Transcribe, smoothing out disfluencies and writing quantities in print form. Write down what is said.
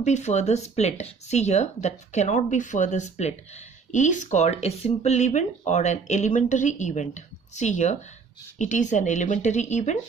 Be further split. See here, that cannot be further split is called a simple event or an elementary event. See here, it is an elementary event.